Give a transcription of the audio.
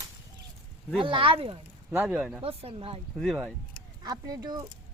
জি ভাই। লাভই হয় না। লাভই হয় না। বুঝছেন ভাই? জি ভাই। আপনি একটু।